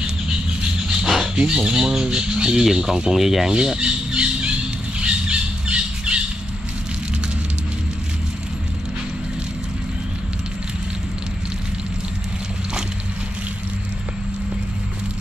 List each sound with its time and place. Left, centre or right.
1.0 s dog: centre
1.5 s speech: centre
2.6 s speech: centre
3.4 s squawk: centre